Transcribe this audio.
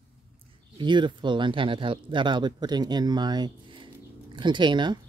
Beautiful lantana that I'll be putting in my container.